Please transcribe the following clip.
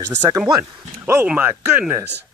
Here's the second one. Oh my goodness!